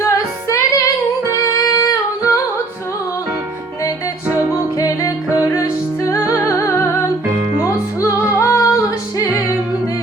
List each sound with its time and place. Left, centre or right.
0.0 s music: left
1.5 s singing: left
4.8 s music: left